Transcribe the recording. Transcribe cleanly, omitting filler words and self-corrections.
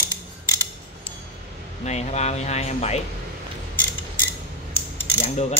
Này 32 27. Dặn được.